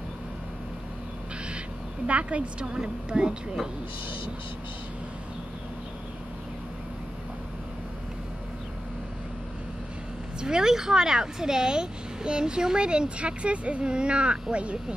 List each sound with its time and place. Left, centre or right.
2.0 s a woman's voice: right
2.6 s speech: right
10.4 s speech: centre; by 15.0 s right